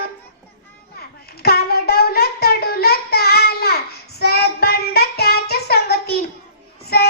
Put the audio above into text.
काल डौलत डुलत आला, सय्यद बंड त्याच्या संगतीला.